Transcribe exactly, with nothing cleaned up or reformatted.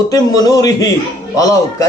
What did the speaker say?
মুতিম্মু নূরিহি ওয়ালাউ।